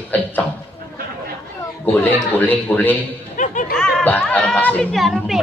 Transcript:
Kenceng. Guling, guling, guling, bantal masih.